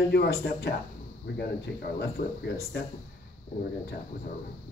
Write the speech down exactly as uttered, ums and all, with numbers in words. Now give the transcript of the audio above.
Gonna do our step tap. We're gonna take our left foot, we're gonna step, and we're gonna tap with our